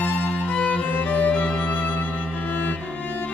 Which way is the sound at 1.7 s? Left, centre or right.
Left.